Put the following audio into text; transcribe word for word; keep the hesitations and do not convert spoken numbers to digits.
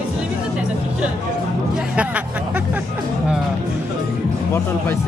It's limited than the t-shirt. Bottle পাইছে।